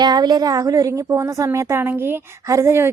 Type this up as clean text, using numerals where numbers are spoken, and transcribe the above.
രാവിലെ രാഹുൽ ഒരുങ്ങി പോകുന്ന സമയത്താണെങ്കിൽ ഹരിത.